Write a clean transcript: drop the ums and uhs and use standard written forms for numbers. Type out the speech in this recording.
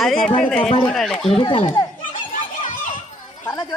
Kabaddi kabaddi.